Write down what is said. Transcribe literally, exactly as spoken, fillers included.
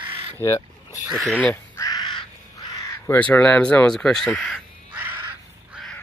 Yeah, she's not kidding you. Where's her lambs now is the question.